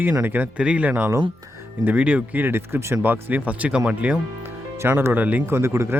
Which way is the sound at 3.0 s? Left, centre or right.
Right.